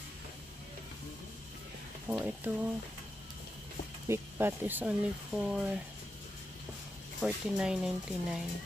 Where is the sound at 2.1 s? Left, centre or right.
Centre.